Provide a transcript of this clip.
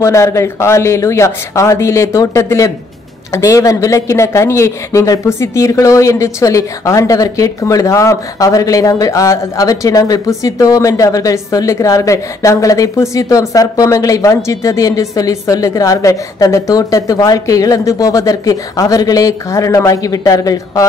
போனார்கள். ஹல்லேலூயா. ஆதியிலே தோட்டத்திலே தேவன் விலக்கின கனியை நீங்கள் புசித்தீர்களோ என்று சொல்லி ஆண்டவர் கேட்கும் பொழுது, ஆம், அவற்றை நாங்கள் புசித்தோம் என்று அவர்கள் சொல்லுகிறார்கள். நாங்கள் அதை புசித்தோம், சர்ப்பம் எங்களை வஞ்சித்தது என்று சொல்லி சொல்லுகிறார்கள். தந்த தோட்டத்து வாழ்க்கை இழந்து போவதற்கு அவர்களே காரணமாகிவிட்டார்கள்.